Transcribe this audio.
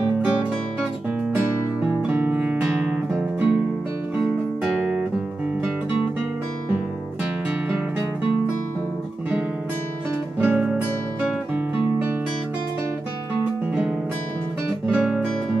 (no speech)